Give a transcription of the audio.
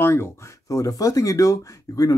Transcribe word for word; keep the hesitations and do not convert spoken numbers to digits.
Triangle. So the first thing you do, you're going to